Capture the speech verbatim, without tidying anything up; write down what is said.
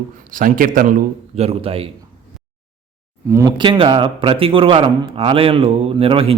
సంకీర్తనలు జరుగుతాయి. ముఖ్యంగా ప్రతి గురువారం ఆలయంలో నిర్వహించే.